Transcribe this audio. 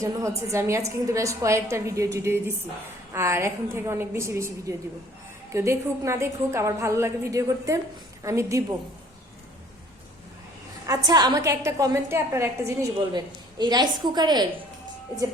জন্য হচ্ছে যে আমি আজকে কিন্তু বেশ কয়েকটা ভিডিও টিডিও দিছি, আর এখন থেকে অনেক বেশি বেশি ভিডিও দিব। কেউ দেখুক না দেখুক, আমার ভালো লাগে ভিডিও করতে, আমি দিব। আচ্ছা, আমাকে একটা কমেন্টে আপনারা একটা জিনিস বলবেন, এই রাইস কুকারের যে